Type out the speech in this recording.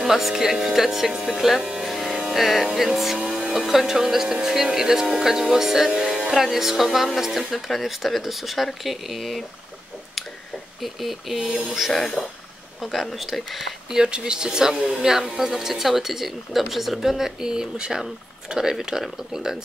Maski, jak widać, jak zwykle. Więc kończę oglądać ten film, idę spłukać włosy, pranie schowam, następne pranie wstawię do suszarki i muszę ogarnąć tutaj. I oczywiście co? Miałam paznokcie cały tydzień dobrze zrobione i musiałam wczoraj wieczorem, oglądając